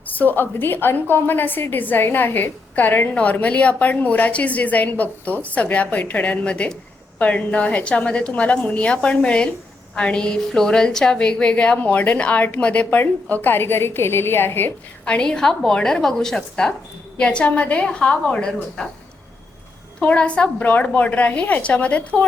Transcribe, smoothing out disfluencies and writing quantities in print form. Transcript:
So अगदी uncommon अशी design आहे, कारण नॉर्मली आपण मोराचीच डिझाईन बघतो सगळ्या पैठण्यांमध्ये, पण ह्याच्यामध्ये तुम्हाला मुनिया पण मिळेल आणि फ्लोरलच्या वेगवेगळ्या मॉडर्न आर्टमध्ये पण कारिगरी केलेली आहे. आणि हा बॉर्डर बघू शकता, याच्यामध्ये हा बॉर्डर होता, थोडासा ब्रॉड बॉर्डर आहे ह्याच्यामध्ये.